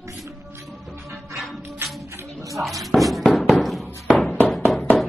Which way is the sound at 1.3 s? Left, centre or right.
Centre.